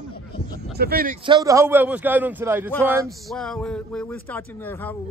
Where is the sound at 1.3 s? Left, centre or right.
Centre.